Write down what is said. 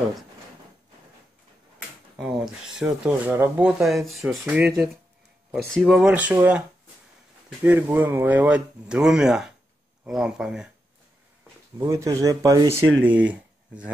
Вот, все тоже работает, все светит. Спасибо большое. Теперь будем воевать двумя лампами. Будет уже повеселей.